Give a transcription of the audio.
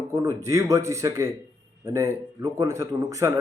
લોકોનો જીવ બચી શકે અને લોકોને થતું નુકસાન.